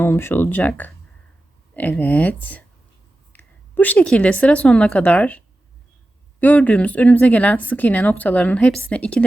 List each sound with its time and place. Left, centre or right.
0.0 s a woman's voice: centre
6.4 s a woman's voice: centre